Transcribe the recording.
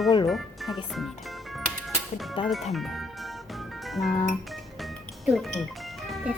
이걸로 하겠습니다. 그리고 따뜻한 물. 하나, 둘.